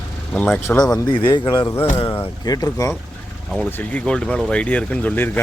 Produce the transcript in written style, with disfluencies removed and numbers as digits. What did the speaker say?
நம்ம ஆக்சுவலாக வந்து இதே கலர் தான் கேட்டிருக்கோம். அவங்களுக்கு சில்கி கோல்டு மேலே ஒரு ஐடியா இருக்குன்னு சொல்லியிருக்காங்க.